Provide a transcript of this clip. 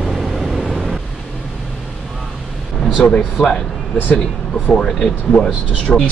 And so they fled the city before it was destroyed.